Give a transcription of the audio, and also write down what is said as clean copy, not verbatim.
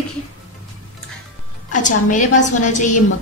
अच्छा, मेरे पास होना चाहिए।